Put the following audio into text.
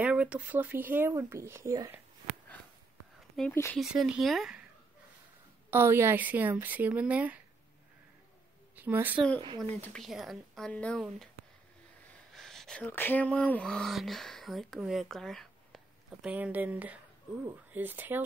Bear with the fluffy hair would be here. Maybe he's in here? Oh yeah, I see him. See him in there? He must have wanted to be an unknown. So camera one, like regular, abandoned. Ooh, his tail.